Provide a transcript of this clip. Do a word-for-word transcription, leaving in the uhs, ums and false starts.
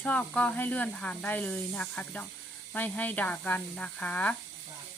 ชอบก็ให้เลื่อนผ่านได้เลยนะคะพี่น้องไม่ให้ด่ากันนะคะ